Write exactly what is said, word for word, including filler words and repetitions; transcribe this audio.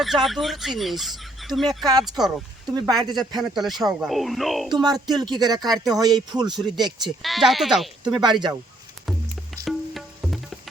জাদুর জিনিস। তুমি এক কাজ করো, তুমি বাড়িতে যা ফ্যানের তলে সওগা, তোমার তেল কি করে কাটতে হয় এই ফুলছুরি দেখছে। যাও তো যাও, তুমি বাড়ি যাও।